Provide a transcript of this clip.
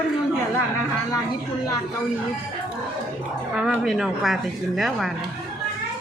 เนี่ยร้านอาหารร้านญี่ปุ่นร้านเกาหลี มามาพี่น้องปลาจะกินเด้อหวาน